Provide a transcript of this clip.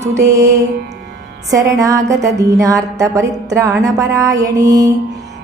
శరణాగత దీనార్త పరిత్రాణపరాయణే.